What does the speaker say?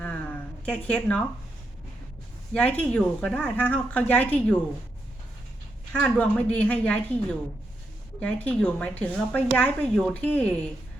แก้เคล็ดเนาะ ย้ายที่อยู่ก็ได้ ถ้าเขาย้ายที่อยู่ ถ้าดวงไม่ดีให้ย้ายที่อยู่ ย้ายที่อยู่หมายถึงเราไปย้ายไปอยู่ที่